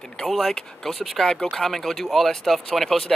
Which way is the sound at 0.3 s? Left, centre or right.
Centre.